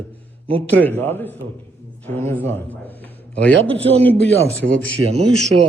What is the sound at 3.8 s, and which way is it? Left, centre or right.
Speech, right.